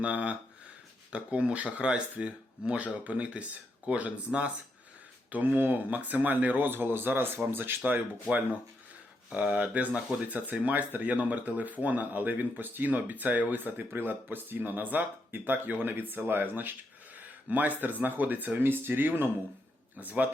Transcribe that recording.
На такому шахрайстві може опинитись кожен з нас. Тому максимальний розголос. Зараз вам зачитаю буквально, де знаходиться цей майстер. Є номер телефона, але він постійно обіцяє вислати прилад постійно назад і так його не відсилає. Значить, майстер знаходиться в місті Рівному. Звати